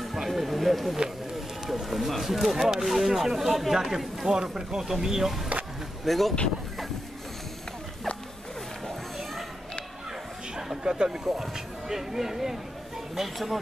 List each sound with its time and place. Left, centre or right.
0.1 s a sound: centre
1.7 s speech: centre
4.3 s speech: right
6.0 s speech: centre
10.8 s speech: right
11.1 s speech: centre